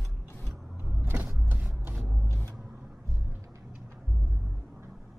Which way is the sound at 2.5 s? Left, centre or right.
Centre.